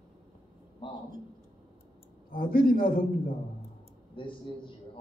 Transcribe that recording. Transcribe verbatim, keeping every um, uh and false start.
Mom, 아들이 나섭니다. This is your